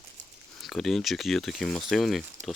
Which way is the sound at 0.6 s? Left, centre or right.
Centre.